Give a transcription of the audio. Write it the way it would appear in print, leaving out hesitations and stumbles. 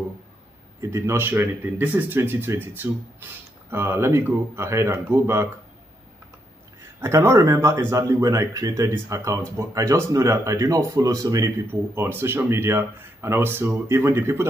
It did not show anything. This is 2022. Let me go ahead and go back. I cannot remember exactly when I created this account, but I just know that I do not follow so many people on social media, and also even the people